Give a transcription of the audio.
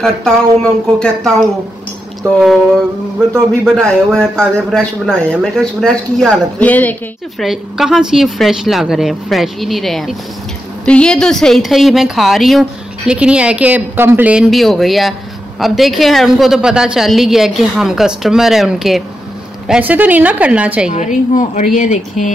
करता हूँ, मैं उनको कहता हूँ, तो वो तो अभी बनाए हुए हैं, ताज़े फ्रेश बनाए हैं। मैं कहा फ्रेश की हालत। ये देखें फ्रेश कहाँ से ये फ्रेश लग रहे हैं, फ्रेश ही नहीं रहे हैं। तो ये तो सही था, ये मैं खा रही हूँ, लेकिन ये है कि कंप्लेन भी हो गई है। अब देखें उनको तो पता चल ही गया कि हम कस्टमर हैं उनके, ऐसे तो नहीं ना करना चाहिए। रही हूँ और ये देखें।